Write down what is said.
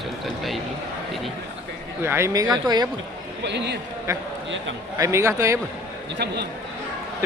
Santai dulu sini. Ui, air merah tu air apa? Buat ni. Eh? Dia datang. Air merah tu air apa? Yang sama lah.